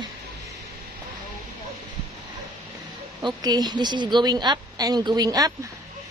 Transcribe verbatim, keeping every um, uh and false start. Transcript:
Okay, this is going up and going up.